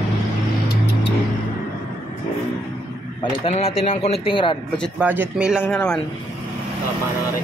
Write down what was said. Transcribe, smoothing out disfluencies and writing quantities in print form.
Palitan na natin ng connecting rod. Budget meal lang na naman. Tama na rin.